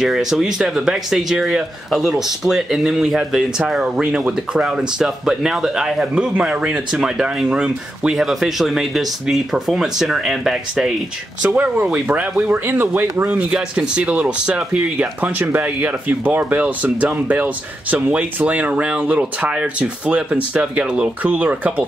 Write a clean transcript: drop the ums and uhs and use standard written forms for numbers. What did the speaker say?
Area. So we used to have the backstage area, a little split, and then we had the entire arena with the crowd and stuff. But now that I have moved my arena to my dining room, we have officially made this the Performance Center and backstage. So where were we, Brad? We were in the weight room. You guys can see the little setup here. You got punching bag, you got a few barbells, some dumbbells, some weights laying around, little tire to flip and stuff. You got a little cooler, a couple